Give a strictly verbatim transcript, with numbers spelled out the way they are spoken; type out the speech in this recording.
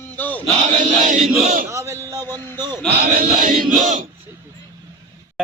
ನಾವೆಲ್ಲ ಹಿಂದೂ, ನಾವೆಲ್ಲ ಒಂದು, ನಾವೆಲ್ಲ ಹಿಂದೂ.